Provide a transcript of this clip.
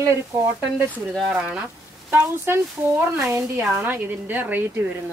നല്ലൊരു കോട്ടന്റെ ചുരിദാറാണ്. 1490 ആണ് ഇതിന്റെ റേറ്റ് വരുന്നത്.